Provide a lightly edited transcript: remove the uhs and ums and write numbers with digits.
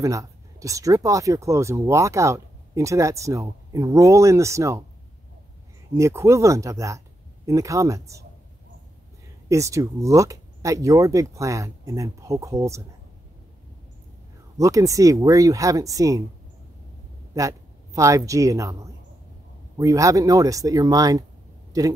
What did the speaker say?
Enough to strip off your clothes and walk out into that snow and roll in the snow. And the equivalent of that in the comments is to look at your big plan and then poke holes in it. Look and see where you haven't seen that 5G anomaly, where you haven't noticed that your mind didn't